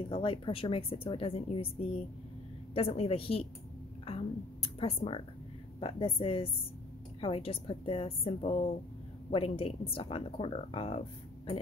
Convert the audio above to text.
The light pressure makes it so it doesn't leave a heat press mark. But this is how I just put the simple wedding date and stuff on the corner of an